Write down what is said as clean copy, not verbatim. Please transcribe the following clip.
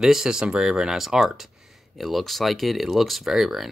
This is some very, very nice art. It looks like it. It looks very, very